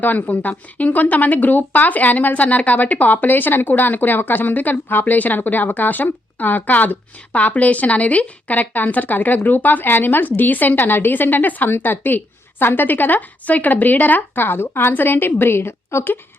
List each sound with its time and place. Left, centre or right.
0.0 s a woman's voice: left